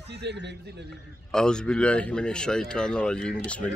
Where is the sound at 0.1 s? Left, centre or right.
Right.